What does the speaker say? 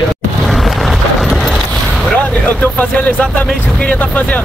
Brother, eu tô fazendo exatamente o que eu queria estar fazendo.